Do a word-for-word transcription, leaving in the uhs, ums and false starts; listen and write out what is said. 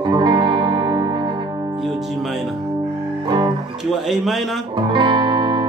Hiyo G minor. Ikiwa A minor.